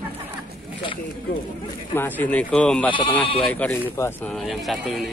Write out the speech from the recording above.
Masih nego 4,5 dua ekor ini, Bos. Nah, yang satu ini.